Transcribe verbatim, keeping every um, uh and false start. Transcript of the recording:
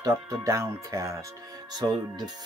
Up the downcast. So the